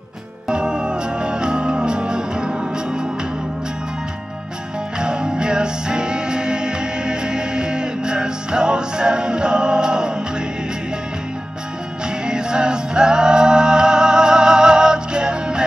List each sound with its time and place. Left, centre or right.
0.5 s music: centre
4.9 s music: centre
12.3 s music: centre